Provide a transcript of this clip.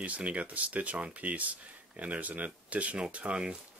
Then you got the stitch on piece, and there's an additional tongue.